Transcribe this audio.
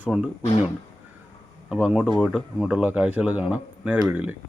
ഉണ്ട്, കുഞ്ഞുണ്ട്. അപ്പോൾ അങ്ങോട്ട് പോയിട്ട് അങ്ങോട്ടുള്ള കാഴ്ചകൾ കാണാം. നേരെ വീഡിയോയിലേക്ക്.